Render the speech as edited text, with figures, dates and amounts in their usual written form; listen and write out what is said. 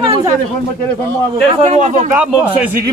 Telefonn mo avoka. Telefonn mo avoka, mo sezi li.